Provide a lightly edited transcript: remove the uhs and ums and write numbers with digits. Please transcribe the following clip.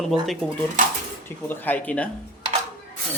বলতে কবুতর ঠিকমতো খায় কিনা।